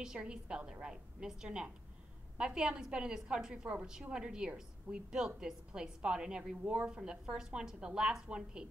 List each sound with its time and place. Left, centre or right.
0.0 s a woman's voice: centre